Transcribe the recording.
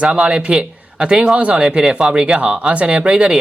စားသမားလည်းဖြစ်အသင်းခေါင်းဆောင်လည်းဖြစ်တဲ့ Fabregas ဟာအာဆင်နယ်ပရိသတ်တွေ